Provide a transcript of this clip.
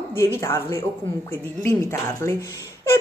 Di evitarle o comunque di limitarle. E